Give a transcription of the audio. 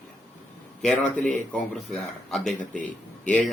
കേരളത്തിലെ കോൺഗ്രസുകാർ അദ്ദേഹത്തെ 7.